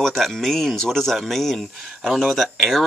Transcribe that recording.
What that means. What does that mean? I don't know what that arrow.